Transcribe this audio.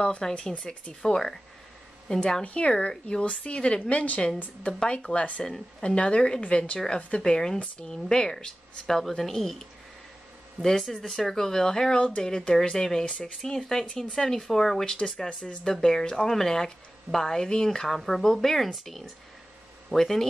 1964. And down here, you will see that it mentions the bike lesson, another adventure of the Berenstain Bears, spelled with an E. This is the Circleville Herald, dated Thursday, May 16th, 1974, which discusses the Bears Almanac by the incomparable Berensteins, with an E.